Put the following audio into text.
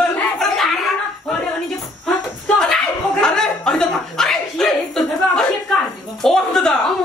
अरे अरे अरे अरे दादा, अरे ये ये काट देबो। ओ दादा।